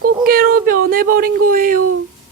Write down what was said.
꽃게로 변해버린 거예요.